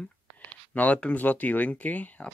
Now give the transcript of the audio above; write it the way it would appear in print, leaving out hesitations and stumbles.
Nalepím zlatý linky a